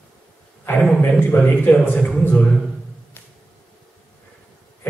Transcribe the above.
Einen Moment überlegt er, was er tun soll.